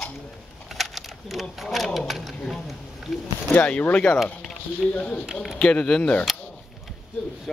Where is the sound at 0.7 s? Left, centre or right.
Centre.